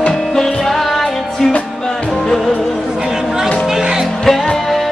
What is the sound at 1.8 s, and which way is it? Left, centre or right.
Music, centre.